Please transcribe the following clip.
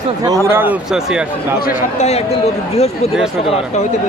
বগুড়া দুপচাঁচিয়া। বসে সপ্তাহে একদিন বৃহস্পতিবার সকাল 8টা হইতে।